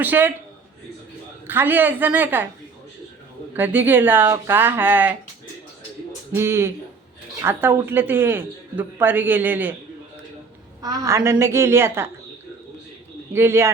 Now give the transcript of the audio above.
शेठ, खाली यायचं नाही काय? कधी गेला काय हाय ही? आता उठले ते, हे दुपारी गेलेले. आनंद गेली, आता गेली.